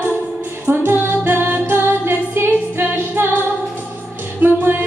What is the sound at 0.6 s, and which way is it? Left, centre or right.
Music, right.